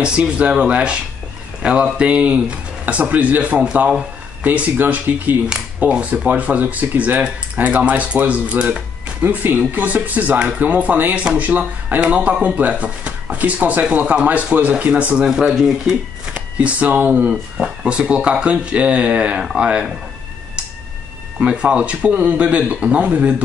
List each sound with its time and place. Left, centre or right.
0.0 s speech: centre
9.2 s speech: right
15.2 s speech: centre
16.3 s speech: right
21.4 s speech: centre